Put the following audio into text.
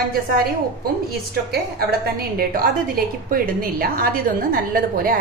പഞ്ചസാരയും ഉപ്പും ഈസ്റ്റൊക്കെ അവിടെ തന്നെ ഉണ്ട് കേട്ടോ. അത് ഇതിലേക്ക് ഇപ്പോൾ ഇടുന്നില്ല. ആദ്യം ഇതൊന്ന് നല്ലതുപോലെ